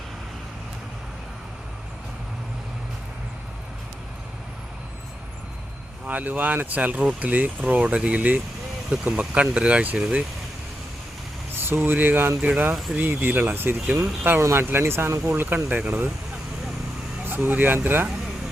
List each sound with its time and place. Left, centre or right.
6.1 s speech: right
11.6 s speech: right
15.3 s speech: right
17.2 s speech: right